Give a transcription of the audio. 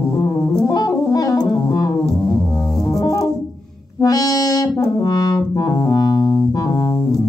(no speech)